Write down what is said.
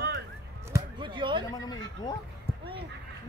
Good yun? Hindi naman umiikot.